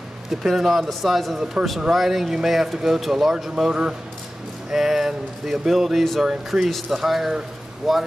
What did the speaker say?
Depending on the size of the person riding, you may have to go to a larger motor, and the abilities are increased the higher wattage.